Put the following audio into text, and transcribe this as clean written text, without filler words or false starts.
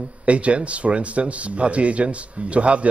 agents, for instance, party agents, to have their